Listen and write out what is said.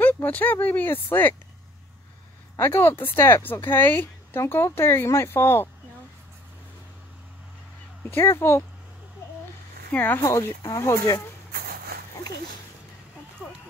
Oop, watch out, baby. It's slick. I go up the steps, okay? Don't go up there. You might fall. No. Be careful. Okay. Here, I'll hold you. I'll hold you. Okay.